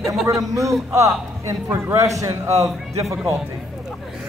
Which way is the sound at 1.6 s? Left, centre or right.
Right.